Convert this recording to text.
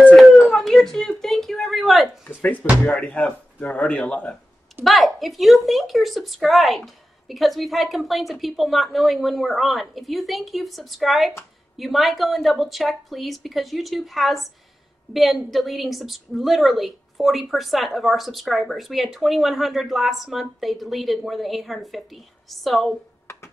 On YouTube. Thank you, everyone. Because Facebook, we already have, there are already a lot of. But if you think you're subscribed, because we've had complaints of people not knowing when we're on, if you think you've subscribed, you might go and double check, please, because YouTube has been deleting literally 40% of our subscribers. We had 2,100 last month. They deleted more than 850. So.